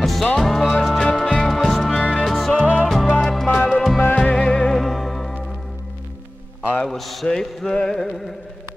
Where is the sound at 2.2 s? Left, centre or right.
Centre.